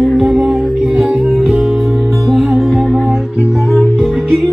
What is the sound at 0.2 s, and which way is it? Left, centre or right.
Music, centre.